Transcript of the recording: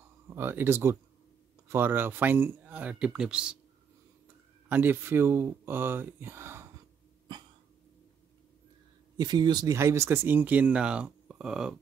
It is good for fine tip nibs. And if you use the high viscous ink in